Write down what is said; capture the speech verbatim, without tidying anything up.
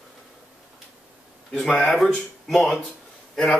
Is my average month, and I've